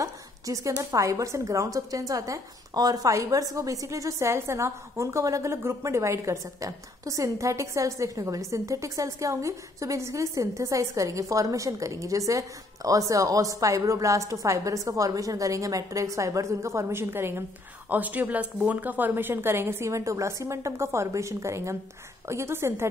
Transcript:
जिसके अंदर fibres and ground substance आते हैं, और फाइबर्स को बेसिकली जो सेल्स है ना उनको अलग अलग ग्रुप में डिवाइड कर सकते हैं। तो सिंथेटिक सेल्स देखने को मिले। सिंथेटिक सेल्स क्या होंगे? So basically synthesise करेंगे, फॉर्मेशन करेंगे, जैसे फाइब्रोब्लास्ट फाइबर्स का फॉर्मेशन करेंगे, मैट्रिक्स फाइबर्स उनका फॉर्मेशन करेंगे, ऑस्टियोब्लास्ट बोन का फॉर्मेशन करेंगे, सीमेंटोब्लास्ट सीमेंटम का फॉर्मेशन करेंगे। और ये तो सिंथेटिक।